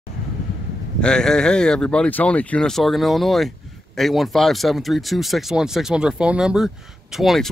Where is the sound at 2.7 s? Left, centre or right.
Centre.